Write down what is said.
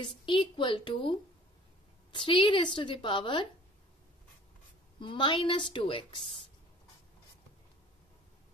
Is equal to 3 raised to the power minus 2x.